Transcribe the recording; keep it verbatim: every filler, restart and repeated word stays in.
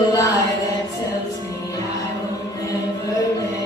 Lie that tells me I will never.